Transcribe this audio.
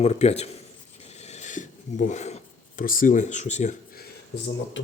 Номер 5. Бо просили, щось я занадто.